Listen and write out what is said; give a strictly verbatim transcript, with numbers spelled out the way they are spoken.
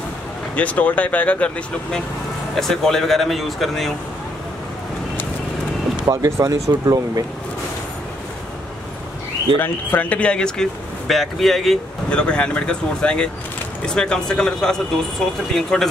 ये stall type आएगा girlish look में, ऐसे कॉलेज वगैरह में यूज़ करने हो। पाकिस्तानी सूट लॉन्ग में ये फ्रंट फ्रंट भी आएगी इसकी, बैक भी आएगी। ये देखो हैंडमेड के सूट्स आएंगे। इसमें कम से कम मेरे पास दो सौ से तीन सौ।